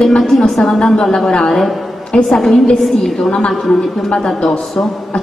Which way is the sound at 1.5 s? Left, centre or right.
Centre.